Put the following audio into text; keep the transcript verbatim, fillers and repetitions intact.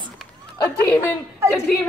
A demon, a demon.